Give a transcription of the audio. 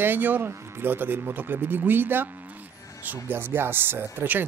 Senior, il pilota del motoclub di guida, su GasGas 300.